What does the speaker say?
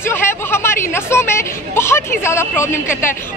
जो है वो हमारी नसों में बहुत ही ज़्यादा प्रॉब्लम करता है।